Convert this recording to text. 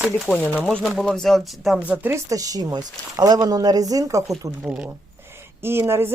Силіконіна. Можна було взяти там за 300 з чимось, але воно на резинках отут було. І на резинках.